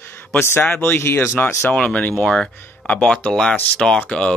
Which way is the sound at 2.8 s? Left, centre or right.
Left.